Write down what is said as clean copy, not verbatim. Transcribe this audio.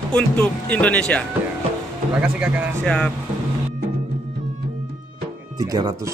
Untuk Indonesia. Ya. Terima kasih, Kakak. Siap. 300.